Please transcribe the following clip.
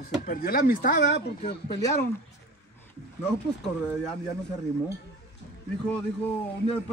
Se perdió la amistad, ¿verdad? Porque pelearon. No, pues ya no se arrimó. Dijo, un día después.